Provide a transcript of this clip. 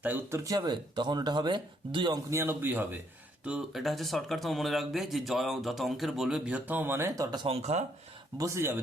তাই উত্তর কি হবে তখন? ওটা হবে 2 অঙ্ক, 99 হবে। তো এটা হচ্ছে শর্টকাট, তোমার মনে রাখবে যে যত অঙ্কের বলবে বৃহত্তম মানে ততটা সংখ্যা বসে যাবে।